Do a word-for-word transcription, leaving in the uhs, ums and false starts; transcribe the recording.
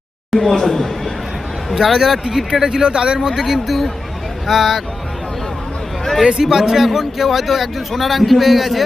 যারা যারা টিকিট কেটেছিল তাদের মধ্যে কিন্তু এসি পাচ্ছে এখন, কেউ হয়তো একজন সোনার আংটি পেয়ে গেছে।